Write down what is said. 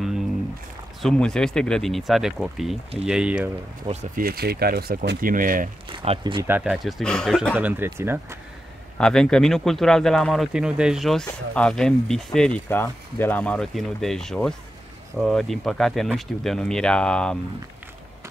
Sub muzeu este grădinița de copii. Ei vor să fie cei care o să continue activitatea acestui muzeu și o să-l întrețină. Avem Căminul Cultural de la Marotinu de Jos, avem biserica de la Marotinu de Jos. Din păcate nu știu denumirea.